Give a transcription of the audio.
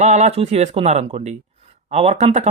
అలా అలా చూసి వేసుకున్నారనుకోండి, ఆ వర్క్ అంతా.